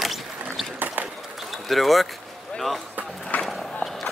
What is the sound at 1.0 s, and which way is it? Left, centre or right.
Run, right.